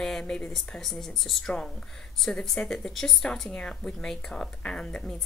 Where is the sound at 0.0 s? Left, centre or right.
Centre.